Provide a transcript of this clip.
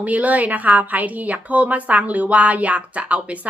นี้เลยนะคะ ไผที่อยากโทรมาสั่งหรือว่าอยากจะเอาไปใ